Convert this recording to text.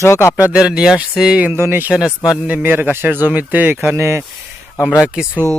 দর্শক, আপনাদের নিয়ে আসছি ইন্দোনেশিয়ান স্মার্ট নেপিয়ার ঘাসের জমিতে। এখানে আমরা কিছু